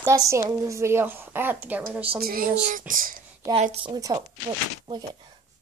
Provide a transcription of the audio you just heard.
That's the end of the video. I have to get rid of some videos. Yeah, it's look at.